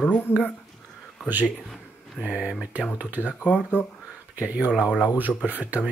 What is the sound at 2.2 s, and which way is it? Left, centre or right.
Speech, right.